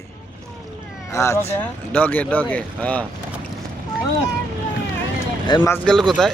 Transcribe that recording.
আচ্ছা, ডগে ডগে। হ্যাঁ, এই মাছ গেল কোথায়?